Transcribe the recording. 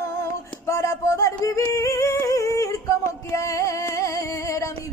para poder vivir como quiera mi.